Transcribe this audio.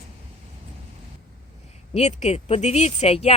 Дітки, подивіться, як.